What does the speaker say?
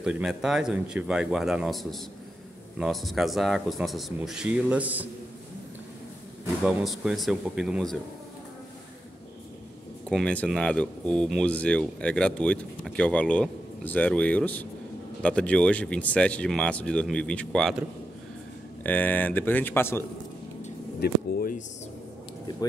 De metais, a gente vai guardar nossos casacos, nossas mochilas e vamos conhecer um pouquinho do museu. Como mencionado, o museu é gratuito, aqui é o valor, 0 euros. Data de hoje, 27 de março de 2024. Depois a gente passa... Depois